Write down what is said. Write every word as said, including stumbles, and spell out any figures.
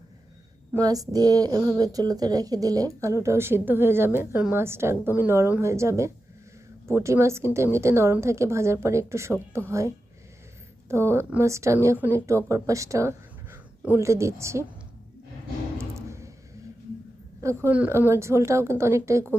মাছ দিয়ে এভাবে চুলোতে রেখে দিলে আলুটাও সিদ্ধ হয়ে যাবে আর মাছটা একদমই নরম হয়ে যাবে। পুঁটি মাছ কিন্তু এমনিতে নরম থাকে, ভাজার পরে একটু শক্ত হয়। তো মাছটা আমি এখন একটু অপর পাশটা উল্টে দিচ্ছি। এখন আমার ঝোলটাও কিন্তু অনেকটাই কমে।